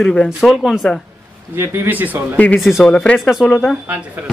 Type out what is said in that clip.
रुपये। सोल कौन सा? ये पीवीसी सोल है। पीवीसी सोल है। फ्रेश का सोल होता है? हाँ जी।